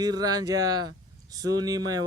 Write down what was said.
Ranjha, Sohni.